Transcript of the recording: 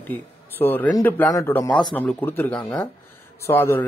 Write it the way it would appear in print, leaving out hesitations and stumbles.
So ரெண்டு பிளானட்டோட mass நம்மளுக்கு கொடுத்துருக்காங்க. ஸோ அதோட